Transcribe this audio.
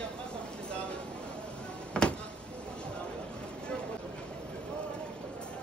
Yapmazsam.